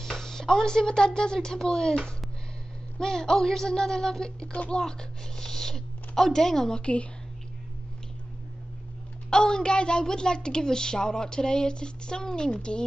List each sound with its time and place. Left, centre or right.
0.0 s speech: centre
3.0 s speech: centre
4.5 s speech: left
4.7 s a sound: centre
6.8 s a woman's voice: left
9.3 s a woman's voice: centre